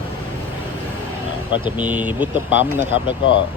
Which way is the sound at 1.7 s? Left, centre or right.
Centre.